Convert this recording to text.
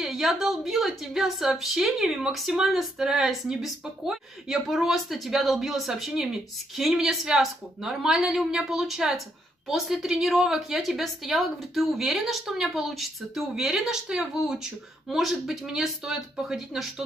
Я долбила тебя сообщениями, максимально стараясь не беспокоить. Я просто тебя долбила сообщениями: скинь мне связку, нормально ли у меня получается? После тренировок я тебя стояла, говорю, ты уверена, что у меня получится? Ты уверена, что я выучу? Может быть, мне стоит походить на что-то?